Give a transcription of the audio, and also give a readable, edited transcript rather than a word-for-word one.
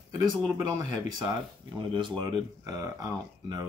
It is a little bit on the heavy side when it is loaded. I don't know.